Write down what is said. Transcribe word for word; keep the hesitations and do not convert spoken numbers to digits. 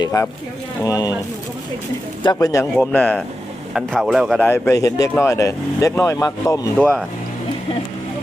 ครับ อืม จักเป็นอย่างผมน่ะ อันเถ่าแล้วก็ได้ไปเห็นเด็กน้อยเลยเด็กน้อยมักต้มตัว